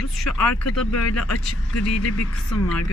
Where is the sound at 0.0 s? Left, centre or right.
Left.